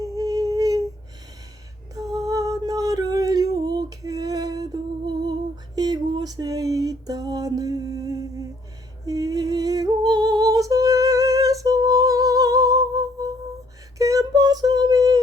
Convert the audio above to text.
다 나를 유혹해도 이곳에 있다네. 이곳에서 캔버스.